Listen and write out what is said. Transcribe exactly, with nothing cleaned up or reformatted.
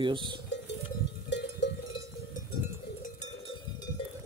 Diyoruz.